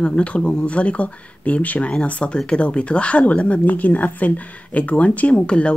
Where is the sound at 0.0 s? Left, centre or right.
Centre.